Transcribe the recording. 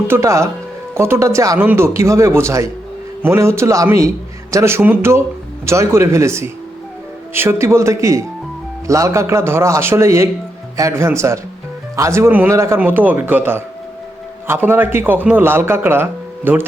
মুহূর্তটা কতটা যে আনন্দ কিভাবে বোঝাই, মনে হচ্ছিল আমি যেন সমুদ্র জয় করে ফেলেছি। সত্যি বলতে কি, লাল কাঁকড়া ধরা আসলেই এক অ্যাডভেঞ্চার, আজীবন মনে রাখার মতো অভিজ্ঞতা। আপনারা কি কখনো লাল কাঁকড়া ধরতে